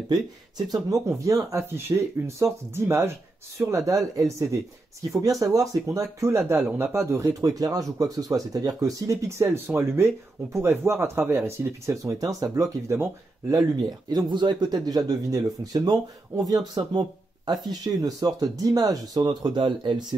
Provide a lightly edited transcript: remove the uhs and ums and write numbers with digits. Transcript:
C'est tout simplement qu'on vient afficher une sorte d'image sur la dalle LCD. Ce qu'il faut bien savoir, c'est qu'on n'a que la dalle, on n'a pas de rétroéclairage ou quoi que ce soit. C'est-à-dire que si les pixels sont allumés, on pourrait voir à travers, et si les pixels sont éteints, ça bloque évidemment la lumière. Et donc vous aurez peut-être déjà deviné le fonctionnement. On vient tout simplement afficher une sorte d'image sur notre dalle LCD.